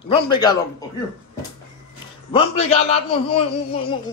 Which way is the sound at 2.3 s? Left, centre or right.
Centre.